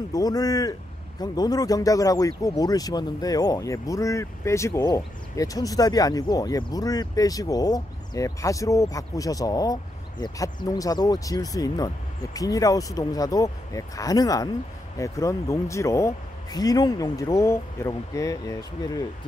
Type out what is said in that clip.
논으로 경작을 하고 있고 모를 심었는데요. 예, 물을 빼시고, 예, 천수답이 아니고, 예, 물을 빼시고, 예, 밭으로 바꾸셔서, 예, 밭 농사도 지을 수 있는, 예, 비닐하우스 농사도, 예, 가능한, 예, 그런 농지로, 귀농 농지로 여러분께, 예, 소개를